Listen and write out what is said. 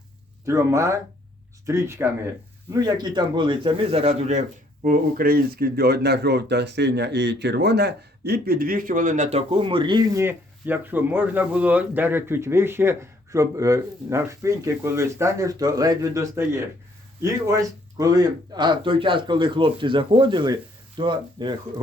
Трьома стрічками. Ну, які там були, це ми зараз вже по-українськи одна жовта, синя і червона, і підвішували на такому рівні, якщо можна було, навіть чуть вище, щоб на шпиньки, коли станеш, то ледве достаєш. І ось коли, а в той час, коли хлопці заходили, то.